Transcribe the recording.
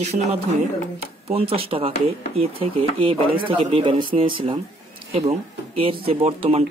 মাধ্যমে 50 টাকাকে এ ব্যালেন্স থেকে বি ব্যালেন্স নিয়েছিলাম এবং এর যে বর্তমান।